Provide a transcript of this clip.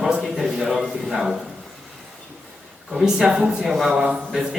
Polskiej terminologii tych nauk. Komisja funkcjonowała bez